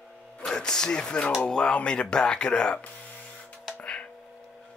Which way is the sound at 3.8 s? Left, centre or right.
Centre.